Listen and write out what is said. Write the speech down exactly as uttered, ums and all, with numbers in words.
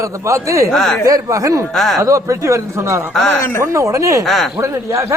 பார்த்து தேர்ப்பாகன் அதோ பெட்டி வருதுன்னு சொன்னாராம். சொன்ன உடனே உடனடியாக.